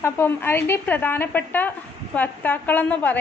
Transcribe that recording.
അപ്പം അതിന്റെ പ്രധാനപ്പെട്ട വക്താക്കളെന്ന്.